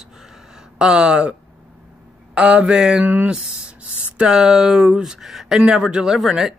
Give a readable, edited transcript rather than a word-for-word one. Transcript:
ovens, stoves, and never delivering it.